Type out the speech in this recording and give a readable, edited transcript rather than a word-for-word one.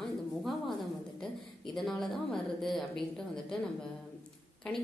இந்த முகவாதம் வந்துட்டு இதனால தான் வருது அப்படின்ட்டு வந்துட்டு நம்ம கணிக்க.